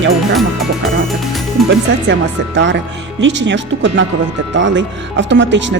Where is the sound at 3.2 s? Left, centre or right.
Right.